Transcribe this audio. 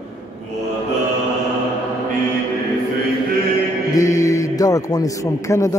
The dark one is from Canada.